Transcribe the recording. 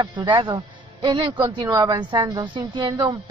Capturado. Ellen continuó avanzando, sintiendo un